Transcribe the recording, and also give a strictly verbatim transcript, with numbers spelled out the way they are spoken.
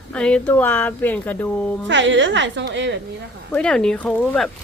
อันนี้ตัวเปลี่ยนกระดุม ใส่จะใส่ทรงเอแบบนี้นะคะ เฮ้ยแถวนี้เขาแบบ